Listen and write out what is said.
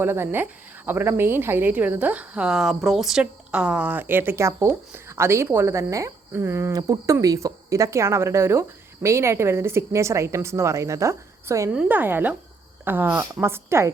തന്നെ അവരുടെ main highlight വരുന്നത് ബ്രോസ്റ്റഡ് ഏത്തയ്ക്കാപ്പവും അതേപോലെ തന്നെ പുട്ടും ബീഫും. ഇതൊക്കെയാണ് അവരുടെ ഒരു മെയിനായിട്ട് വരുന്നൊരു സിഗ്നേച്ചർ ഐറ്റംസ് എന്ന് പറയുന്നത്. സോ എന്തായാലും മസ്റ്റായിട്ട്.